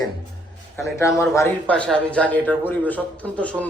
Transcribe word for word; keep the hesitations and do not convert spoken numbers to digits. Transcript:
কারণ এটা আমার বাড়ির পাশে, আমি জানি এটার পরিবেশ অত্যন্ত সুন্দর।